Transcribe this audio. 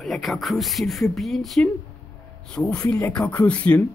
Lecker Küsschen für Bienchen? So viel lecker Küsschen.